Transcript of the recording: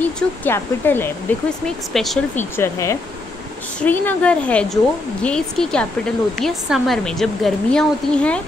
जो कैपिटल है, देखो इसमें एक स्पेशल फीचर है, श्रीनगर है जो, ये इसकी कैपिटल होती है समर में, जब गर्मियाँ होती हैं।